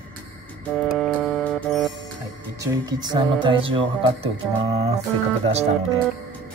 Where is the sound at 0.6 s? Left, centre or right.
Centre.